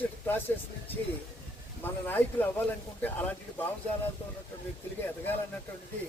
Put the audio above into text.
Classes నుంచి మన నాయకులు అవ్వాలనుకుంటే అలాంటి భావజాలాలతో ఉన్నటువంటి వ్యక్తులుగా ఎదగాలన్నటువంటిది.